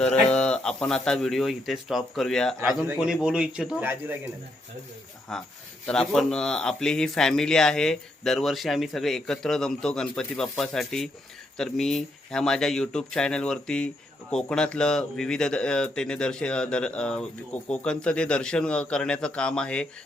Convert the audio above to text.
तर आपण आता व्हिडिओ इथे स्टॉप करूया. अजून कोणी बोलू इच्छितो? राजूला घे ना. हां, तर आपण आपली ही फॅमिली आहे. दरवर्षी आम्ही सगळे एकत्र जमतो गणपती बाप्पासाठी. तर मी ह्या माझ्या यूट्यूब चॅनलवरती कोकणातलं विविध तेने कोकणचं जे दर्शन करण्याचं काम आहे.